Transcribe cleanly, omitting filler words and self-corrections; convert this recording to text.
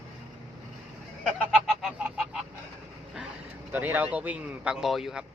ตอนนี้เราก็วิ่งปากบออยู่ครับ